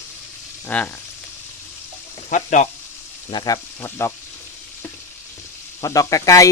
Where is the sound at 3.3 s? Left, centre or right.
Left.